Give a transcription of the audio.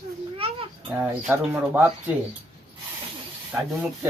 હા, એ તારો મારો બાપ છે. કાઢું મૂકશે.